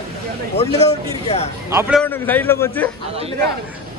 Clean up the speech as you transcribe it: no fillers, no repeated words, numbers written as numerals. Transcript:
ஒண்ணுதான் உருட்டி இருக்கா? அப்படியே ஒண்ணு சைடுல போச்சு.